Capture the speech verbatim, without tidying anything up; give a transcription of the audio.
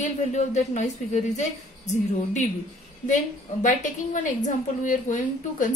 Value of that noise figure is a zero D B. Then by taking one example, we are going to consider.